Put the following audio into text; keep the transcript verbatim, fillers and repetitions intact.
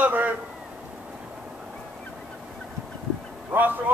Oliver. Roster.